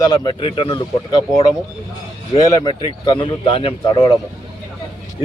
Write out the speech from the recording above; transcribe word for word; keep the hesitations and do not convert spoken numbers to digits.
వందల మెట్రిక్ టన్నులు కొట్టుకపోవడము, వేల మెట్రిక్ టన్నులు ధాన్యం తడవడము.